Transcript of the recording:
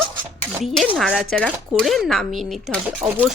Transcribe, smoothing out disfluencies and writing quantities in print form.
দিয়ে নাড়াচাড়া করে নামিয়ে নিতে হবে।